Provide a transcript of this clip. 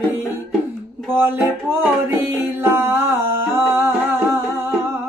গলে পড়িলাম।